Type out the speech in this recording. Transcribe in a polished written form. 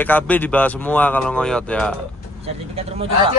BPKB dibahas semua kalau ngoyot ya. Sertifikat rumah juga.